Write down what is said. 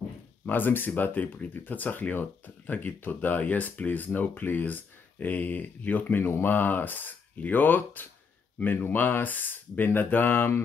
מה זה מסיבת תה בריטית? אתה צריך להגיד תודה, yes please, no please, להיות מנומס, בן אדם.